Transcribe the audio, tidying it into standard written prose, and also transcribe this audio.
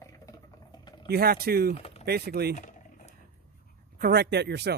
You have to basically correct that yourself.